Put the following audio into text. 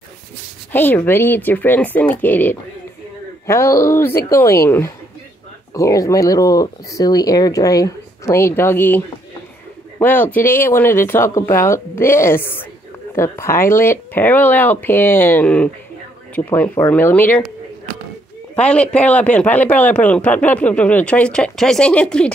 Hey everybody, it's your friend Syndicated. How's it going? Here's my little silly air dry clay doggy. Well, today I wanted to talk about this, the Pilot Parallel Pen, 2.4 millimeter. Pilot Parallel Pen, Pilot Parallel Pen, try saying it 3